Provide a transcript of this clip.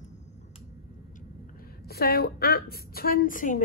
So at 20